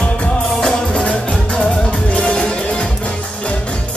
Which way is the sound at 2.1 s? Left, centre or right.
Centre.